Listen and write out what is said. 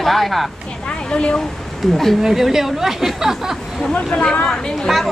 ได้ค่ะ แกะได้เร็วๆ เร็วๆด้วย เดี๋ยวหมดเวลา